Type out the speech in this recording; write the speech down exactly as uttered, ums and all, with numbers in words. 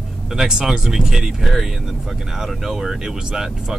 The next song's gonna be Katy Perry, and then fucking out of nowhere, it was that fucking.